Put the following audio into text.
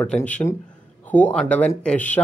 Hypertension who underwent a shunt.